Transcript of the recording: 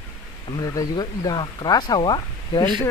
Emang tadi juga udah kerasa, Wak. Kirain sih.